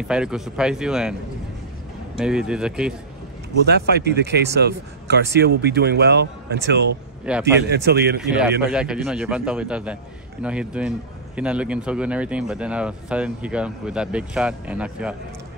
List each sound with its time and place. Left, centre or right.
0.1 s a man's voice: centre
2.1 s a man's voice: centre
3.6 s speech: right
7.2 s a man's voice: centre
7.7 s speech: right
8.7 s a man's voice: centre